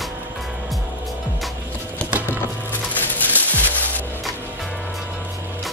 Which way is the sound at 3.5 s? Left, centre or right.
Left.